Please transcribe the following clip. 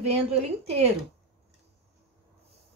Vendo ele inteiro.